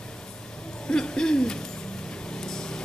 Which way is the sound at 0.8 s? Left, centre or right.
Centre.